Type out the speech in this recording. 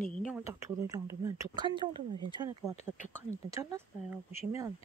근데 인형을 딱 두를 정도면 두 칸 정도면 괜찮을 것 같아서 두 칸 일단 잘랐어요. 보시면.